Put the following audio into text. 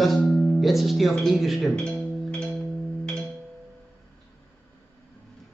Jetzt ist die auf E gestimmt.